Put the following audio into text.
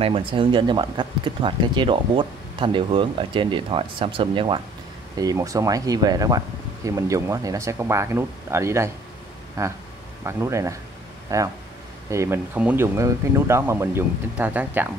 Nay mình sẽ hướng dẫn cho bạn cách kích hoạt cái chế độ vuốt thanh điều hướng ở trên điện thoại Samsung nhé các bạn. Thì một số máy khi về đó các bạn, khi mình dùng thì nó sẽ có ba cái nút ở dưới đây ha, ba cái nút này nè, thấy không? Thì mình không muốn dùng cái nút đó mà mình dùng chúng ta tác chạm.